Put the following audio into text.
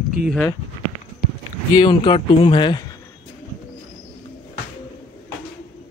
की है। ये उनका टूम है।